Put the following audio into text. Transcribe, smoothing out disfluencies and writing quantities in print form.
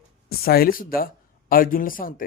सायलीसुद्धा अर्जुनला सांगते.